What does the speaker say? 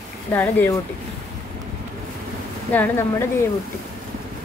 ഇതാണ് ദേവൂട്ടി, ഇതാണ് നമ്മുടെ ദേവൂട്ടി.